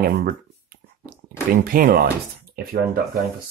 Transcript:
And being penalised if you end up going for